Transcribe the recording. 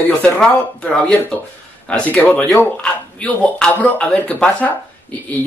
Medio cerrado, pero abierto. Así que bueno, yo abro a ver qué pasa y.